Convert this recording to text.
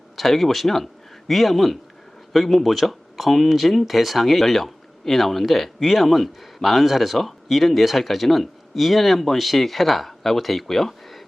자, 여기 보시면 위암은 여기 뭐죠? 검진 대상의 연령이 나오는데 위암은 40살에서 74살까지는 2년에 한 번씩 해라 라고 돼 있고요.